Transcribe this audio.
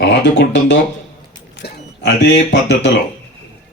ఆదుకుంటుందో అదే పద్ధతిలో.